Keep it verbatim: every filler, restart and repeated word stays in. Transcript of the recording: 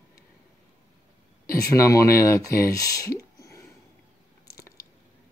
Es una moneda que es.